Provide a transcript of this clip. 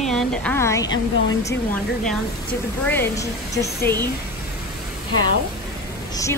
And I am going to wander down to the bridge to see how she